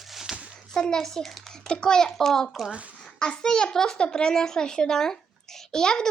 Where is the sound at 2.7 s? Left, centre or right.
Right.